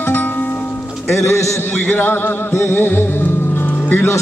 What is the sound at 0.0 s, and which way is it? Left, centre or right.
Music, left.